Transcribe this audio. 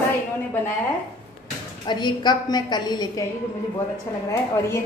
इन्होंने बनाया है। और ये कप मैं कल ही लेके आई हूँ, जो मुझे बहुत अच्छा लग रहा है। और ये।